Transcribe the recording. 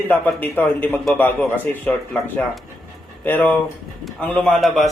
Dapat dito, hindi magbabago kasi short lang siya. Pero ang lumalabas,